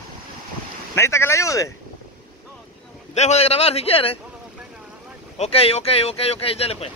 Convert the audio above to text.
¿Necesita que le ayude? Dejo de grabar si quiere. Ok, dele pues.